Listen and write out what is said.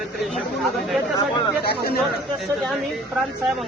त्याच्यासाठी तेच म्हणतो, त्याच्यासाठी आम्ही प्रांत साहेबांकडे.